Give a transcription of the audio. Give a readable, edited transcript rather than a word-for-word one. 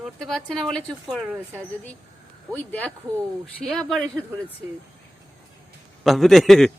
ধরতে পারছে না বলে চুপ করে রয়েছে, আর যদি ওই দেখো সে আবার এসে ধরেছে। বাপরে।